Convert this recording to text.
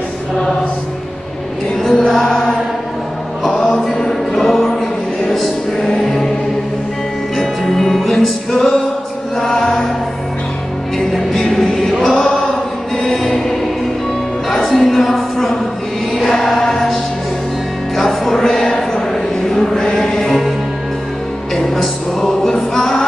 Lost in the light of your glorious reign. Let the ruins come to life in the beauty of your name. Rising up from the ashes, God, forever you reign. And my soul will find.